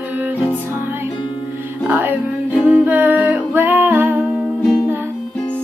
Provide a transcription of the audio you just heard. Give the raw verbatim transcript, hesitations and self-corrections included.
The time I remember well.